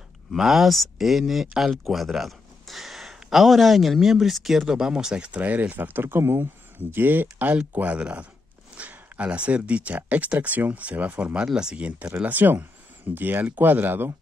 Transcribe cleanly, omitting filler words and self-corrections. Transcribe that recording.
Más n al cuadrado. Ahora en el miembro izquierdo vamos a extraer el factor común y al cuadrado. Al hacer dicha extracción se va a formar la siguiente relación. Y al cuadrado.